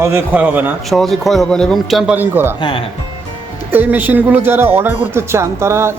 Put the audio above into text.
সহজে ক্ষয় হবে না। সহজে ক্ষয় হবে না এবং টেম্পারিং করা। হ্যাঁ হ্যাঁ। এই মেশিনগুলো যারা অর্ডার করতে চান তারা